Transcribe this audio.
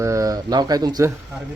नाव काय तुमचं?